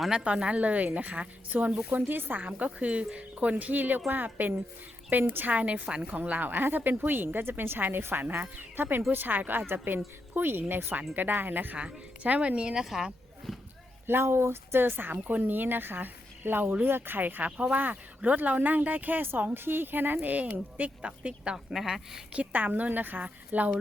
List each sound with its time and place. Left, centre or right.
0.1 s a woman's voice: centre
2.0 s a woman's voice: right
3.5 s speech: right
11.8 s a woman's voice: right; by 13.1 s centre
13.5 s a sound: centre
14.1 s speech: right
15.1 s a woman's voice: right
21.5 s a woman's voice: centre
22.3 s speech: right